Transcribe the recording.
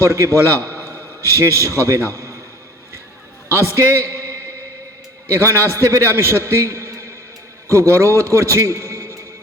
সম্পর্কে বলা শেষ হবে না। আজকে এখানে আসতে পেরে আমি সত্যি খুব গর্ববোধ করছি।